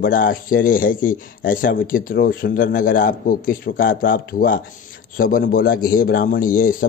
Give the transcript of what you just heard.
बड़ा आश्चर्य है कि ऐसा विचित्र और सुंदर नगर आपको किस प्रकार प्राप्त हुआ। शोभन बोला कि हे ब्राह्मण, ये सब।